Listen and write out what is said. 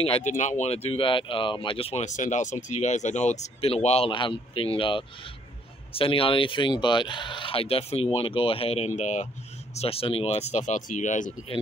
I did not want to do that. I just want to send out some to you guys. I know it's been a while and I haven't been sending out anything, but I definitely want to go ahead and start sending all that stuff out to you guys. And